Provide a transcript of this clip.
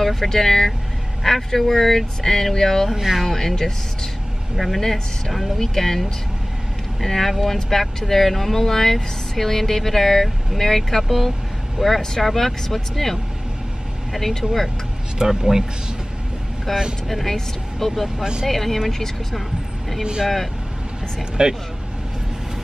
Over for dinner afterwards, and we all hung out and just reminisced on the weekend. And now everyone's back to their normal lives. Haley and David are a married couple. We're at Starbucks. What's new? Heading to work. Starblinks. Got an iced oat milk latte and a ham and cheese croissant. And Amy got a sandwich. Hey.